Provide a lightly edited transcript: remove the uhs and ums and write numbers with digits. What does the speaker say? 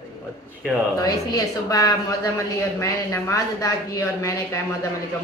अच्छा। तो इसलिए सुबह मौज़म अली और मैंने नमाज अदा की और मैंने कहा मौज़म अली को।